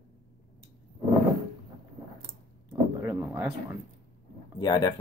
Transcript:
A lot better than the last one. Yeah, definitely.